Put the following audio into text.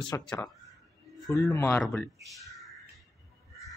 സ്ട്രക്ചറാണ്, full marble.